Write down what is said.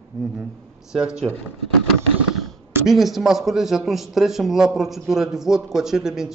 Se acceptă. Bine, stimați colegi, atunci trecem la procedura de vot cu acele mențiuni.